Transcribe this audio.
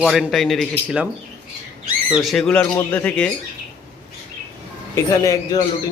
কোয়ারেন্টাইনে রেখেছিলাম। তো সেগুলোর মধ্যে থেকে এখানে একজোড়া লুটিনো।